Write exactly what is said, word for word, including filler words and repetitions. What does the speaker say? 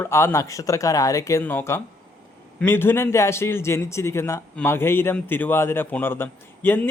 ആ നക്ഷത്രക്കാർ ആരൊക്കെയെന്ന് നോക്കാം. മിഥുനൻ രാശിയിൽ ജനിച്ചിരിക്കുന്ന മകയിരം, തിരുവാതിര, പുണർതം എന്നീ.